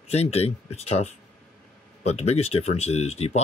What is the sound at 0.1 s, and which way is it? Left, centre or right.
Speech, left.